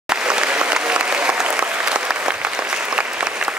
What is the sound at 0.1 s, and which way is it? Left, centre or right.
Applause, centre.